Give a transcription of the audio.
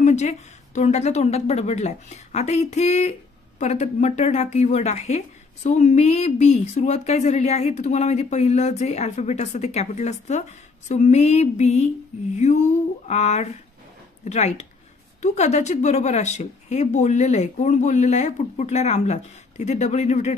म्हणजे तोंडातल्या तोंडात बडबडलाय. आता इथे परत मटर्ड हा कीवर्ड आहे. So may be, सुरुवात काय झालेली आहे? तर तुम्हाला माहिती, पहिलं जे अल्फाबेट असतं ते कॅपिटल असतं. So maybe you are right, तू कदाचित बरोबर असशील. हे बोललेलं आहे. कोण बोललेलं आहे? पुटपुटला रामलाल. तिथे डबल इन्व्हर्टेड.